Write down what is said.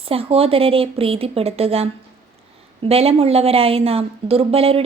സഹോദരരെ പ്രീതിപ്പെടുത്തുക. ബലമുള്ളവരായ നാം ദുർബലരുടെ.